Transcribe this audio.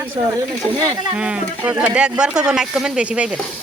একবার করবো, like comment বেশি পাইবেন।